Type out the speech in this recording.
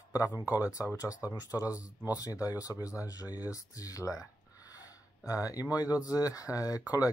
W prawym kole cały czas tam już coraz mocniej daje sobie znać, że jest źle. I moi drodzy, kolega.